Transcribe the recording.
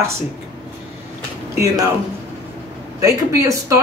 Toxic. You know, they could be a star.